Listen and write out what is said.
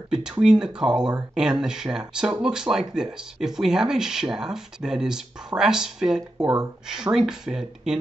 between the collar and the shaft. So it looks like this. If we have a shaft that is press fit or shrink fit